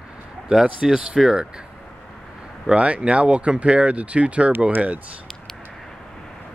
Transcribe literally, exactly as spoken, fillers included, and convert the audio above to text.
That's the aspheric. Right? Now we'll compare the two turbo heads.